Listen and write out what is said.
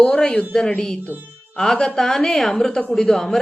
ಘೋರ ಯುದ್ಧ ನಡೆಯಿತು. ಆಗ ತಾನೇ ಅಮೃತ ಕುಡಿದು ಅಮರ.